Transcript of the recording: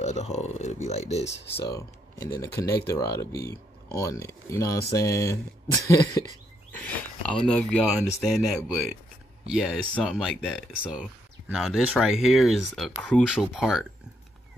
Other hole, it'll be like this. So, and then the connector rod will be on it. You know what I'm saying? I don't know if y'all understand that, but yeah, it's something like that. So now this right here is a crucial part.